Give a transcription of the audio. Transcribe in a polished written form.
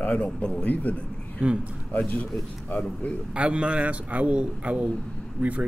I don't believe in any. I don't believe it. I'm not ask. I will rephrase.